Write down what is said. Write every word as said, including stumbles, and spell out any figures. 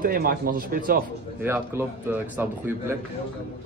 En je maakt hem als een spits af. Ja, klopt. Ik sta op de goede plek.